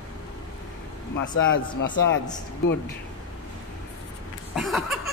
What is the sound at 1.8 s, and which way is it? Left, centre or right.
Speech, left.